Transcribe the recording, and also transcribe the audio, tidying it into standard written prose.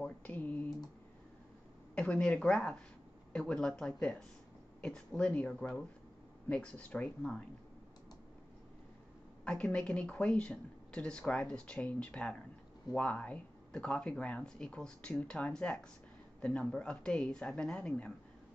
14. If we made a graph, it would look like this. It's linear growth, makes a straight line. I can make an equation to describe this change pattern. Y, the coffee grounds, equals 2 times X, the number of days I've been adding them.